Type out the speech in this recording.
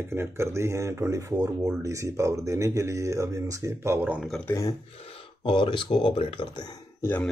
Connect कर दी हैं 24 volt DC power देने के लिए। अभी हम इसकी पावर ऑन करते हैं और इसको ऑपरेट करते हैं। ये हमने।